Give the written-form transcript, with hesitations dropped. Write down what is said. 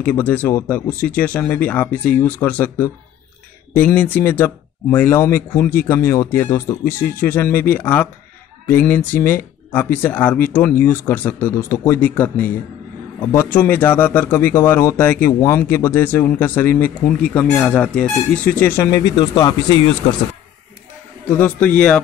के वजह से होता है, उस सिचुएशन में भी आप इसे यूज़ कर सकते हो। प्रेगनेंसी में जब महिलाओं में खून की कमी होती है दोस्तों, उस सिचुएशन में भी आप प्रेगनेंसी में आप इसे आरबीटोन यूज़ कर सकते हो दोस्तों, कोई दिक्कत नहीं है। और बच्चों में ज़्यादातर कभी कभार होता है कि वार्म के वजह से उनका शरीर में खून की कमी आ जाती है, तो इस सिचुएशन में भी दोस्तों आप इसे यूज़ कर सकते हो। तो दोस्तों ये आप।